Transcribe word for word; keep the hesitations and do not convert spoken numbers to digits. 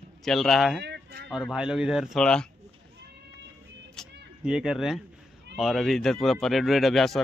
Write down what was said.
चल रहा है और भाई लोग इधर थोड़ा ये कर रहे हैं और अभी इधर पूरा परेड वरेड अभ्यास हो।